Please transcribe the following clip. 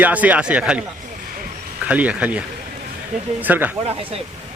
या, असे या, असे या, खाली खाली या, खाली या सर का. वडा आहे साहेब.